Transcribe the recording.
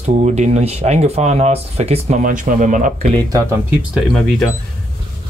Du den nicht eingefahren hast, vergisst man manchmal, wenn man abgelegt hat, dann piepst er immer wieder.